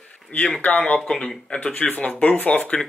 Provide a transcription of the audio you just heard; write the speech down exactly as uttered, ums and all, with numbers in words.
Hier mijn camera op kan doen. En dat jullie vanaf bovenaf kunnen